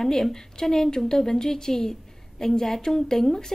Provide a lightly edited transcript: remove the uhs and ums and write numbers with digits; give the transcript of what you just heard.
điểm, cho nên chúng tôi vẫn duy trì đánh giá trung tính mức.